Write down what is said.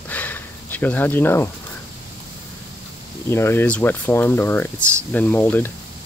She goes, how'd you know? You know, it is wet formed or it's been molded.